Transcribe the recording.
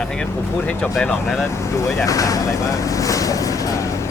ถ้างั้นผมพูดให้จบ dialogue นะแล้วดูว่าอยากถามอะไรบ้าง